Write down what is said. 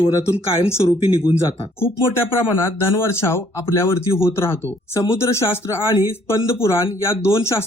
जीवनातून कायमस्वरूपी निघून जातात. खूप मोठ्या प्रमाणात धनवर्षाव आपल्यावरती होत राहतो. समुद्रशास्त्र आणि स्कंदपुराण या दोन शास्त्र.